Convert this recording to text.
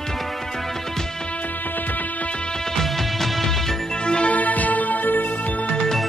(no speech)